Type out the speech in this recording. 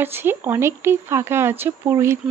অনেকটাই ফাঁকা আছে, পুরোহিত।